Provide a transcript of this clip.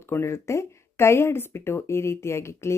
ಕೊಂಡಿರುತ್ತೆ. ಕೈಯಾಡಿಸ್ಬಿಟ್ಟು ಈ ರೀತಿಯಾಗಿ ಕ್ಲೀನ್.